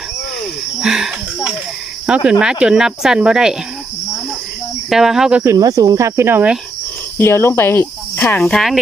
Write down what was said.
เฮาขึ้นมาจนนับสั้นบ่ได้ แต่ว่าเฮาก็ขึ้นมาสูงครับพี่น้องเอ้ย เหลียวลงไปข้างทาง